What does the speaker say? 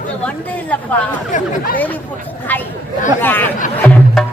வந்து இல்லப்பா, பெரிய புடிச்ச நாய்.